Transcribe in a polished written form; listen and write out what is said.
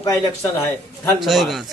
का इलेक्शन है। धन्यवाद।